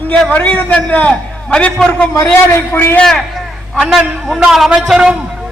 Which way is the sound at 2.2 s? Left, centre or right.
Left.